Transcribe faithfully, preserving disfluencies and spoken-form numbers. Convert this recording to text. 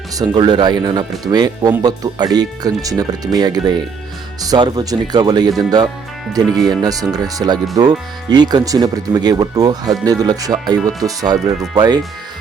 ಸಂಗೊಳ್ಳಿ ರಾಯಣ್ಣನ ಪ್ರತಿಮೆ ಒಂಬತ್ತು ಅಡಿ ಕಂಚಿನ ಪ್ರತಿಮೆಯಾಗಿದೆ. ಸಾರ್ವಜನಿಕ ವಲಯದಿಂದ ದೇಣಿಗೆಯನ್ನು ಸಂಗ್ರಹಿಸಲಾಗಿದ್ದು, ಈ ಕಂಚಿನ ಪ್ರತಿಮೆಗೆ ಒಟ್ಟು ಹದಿನೈದು ಲಕ್ಷ ಐವತ್ತು ಸಾವಿರ ರೂಪಾಯಿ.